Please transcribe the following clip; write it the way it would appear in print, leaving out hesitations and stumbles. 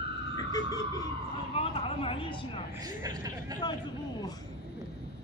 你把我打得满力气了，再次不。